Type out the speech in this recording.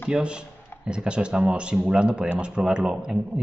Sitios. En este caso estamos simulando, podríamos probarlo.